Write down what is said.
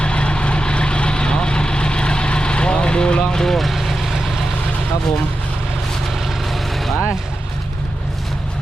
เอา ลองดูลองดู ครับผม ไป